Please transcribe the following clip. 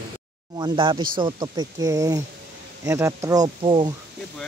Andare sotto perché era troppo.